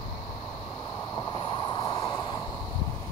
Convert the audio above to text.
(no speech)